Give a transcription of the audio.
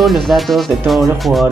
Los datos de todos los jugadores.